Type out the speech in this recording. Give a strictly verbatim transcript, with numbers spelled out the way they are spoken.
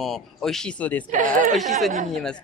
美味しそうですか？美味しそうに見えます。